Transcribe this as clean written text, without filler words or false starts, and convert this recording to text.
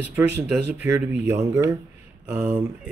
This person does appear to be younger.